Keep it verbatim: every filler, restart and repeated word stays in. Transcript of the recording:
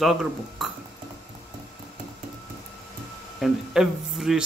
Dogger book. And every